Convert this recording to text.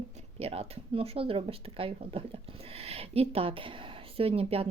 Пірат. Ну, що зробиш, така його доля. І так, сьогодні п'ятниця.